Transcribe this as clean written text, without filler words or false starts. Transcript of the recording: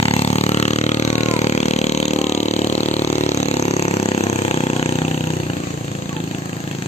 (no speech)